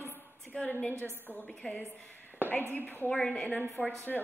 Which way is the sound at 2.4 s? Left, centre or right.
Left.